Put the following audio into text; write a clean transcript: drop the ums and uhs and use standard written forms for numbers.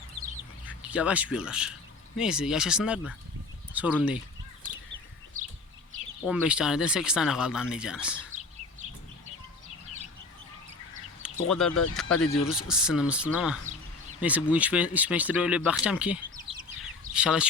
Yavaş büyüyorlar. Neyse yaşasınlar da sorun değil. 15 taneden 8 tane kaldı anlayacağınız. O kadar da dikkat ediyoruz ısısını mısını ama neyse bu içmeçlere öyle bir bakacağım ki inşallah.